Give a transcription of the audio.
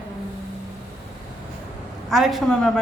আরেক সময় আমরা।